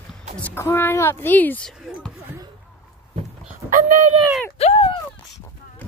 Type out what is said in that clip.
Let's climb up these. I made it! Ooh!